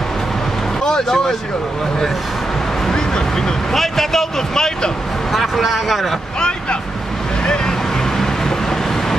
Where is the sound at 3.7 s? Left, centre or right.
Centre.